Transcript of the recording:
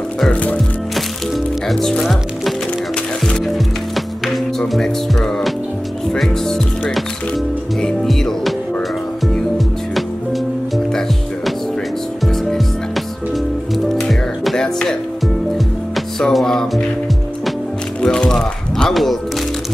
Third one, head strap. We have head strap. Some extra strings, a needle for you to attach the strings just in case it snaps. There, that's it. So I will.